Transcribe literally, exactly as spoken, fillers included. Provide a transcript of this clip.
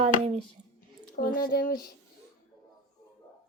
Demiş. Ona demiş.